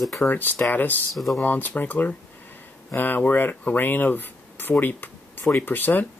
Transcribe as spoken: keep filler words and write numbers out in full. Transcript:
The current status of the lawn sprinkler. Uh, we're at a rain of forty percent.